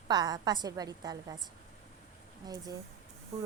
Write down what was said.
পাশের বাড়ির তাল গাছ। এই যে পুরো।